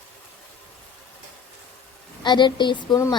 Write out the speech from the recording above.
അര ടീസ്പൂൺ.